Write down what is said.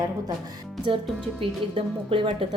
होतात. जर तुमचे पीठ एकदम मोकळे वाटत.